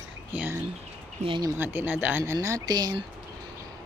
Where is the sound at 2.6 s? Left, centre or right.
Right.